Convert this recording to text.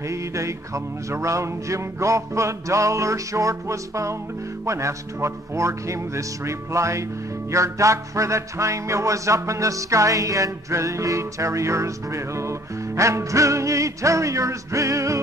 Payday comes around, Jim Gough a dollar short was found. When asked what for, came this reply: "You're docked for the time you was up in the sky. And drill ye terriers, drill, and drill ye terriers, drill."